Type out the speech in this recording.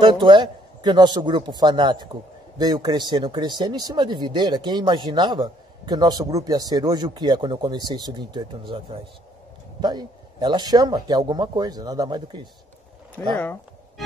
Tanto é que o nosso grupo fanático veio crescendo, crescendo em cima de videira. Quem imaginava que o nosso grupo ia ser hoje o que é quando eu comecei isso 28 anos atrás? Tá aí. Ela chama, tem alguma coisa, nada mais do que isso. Legal. Tá?